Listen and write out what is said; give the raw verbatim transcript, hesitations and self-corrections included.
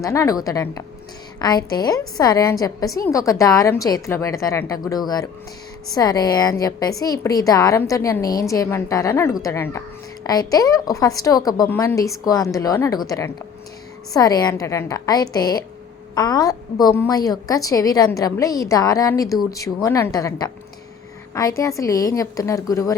అని అడుగుతాడంట. అయితే సరే అని చెప్పేసి ఇంకొక దారం చేతిలో పెడతారంట గురువుగారు. సరే అని చెప్పేసి ఇప్పుడు ఈ దారంతో నన్ను ఏం చేయమంటారని అడుగుతాడంట. అయితే ఫస్ట్ ఒక బొమ్మను తీసుకో అందులో అని అడుగుతాడంట. సరే అంటాడంట. అయితే ఆ బొమ్మ యొక్క చెవి రంధ్రంలో ఈ దారాన్ని దూర్చు అని అంటారంట. అయితే అసలు ఏం చెప్తున్నారు గురువు?